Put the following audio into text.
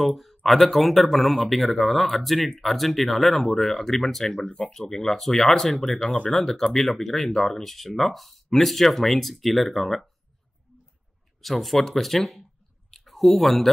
அதை கவுண்டர் பண்ணணும் அப்படிங்கிறதுக்காக தான் அர்ஜென்டினால நம்ம ஒரு அக்ரிமெண்ட் சைன் பண்ணிருக்கோம். ஸோ ஓகேங்களா? ஸோ யார் சைன் பண்ணியிருக்காங்க அப்படின்னா இந்த கபில் அப்படிங்கிற இந்த ஆர்கனைசேஷன் தான், ministry of mines கீழே இருக்காங்க. So fourth question, who won the